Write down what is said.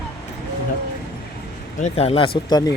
นะครับ บรรยากาศล่าสุดตอนนี้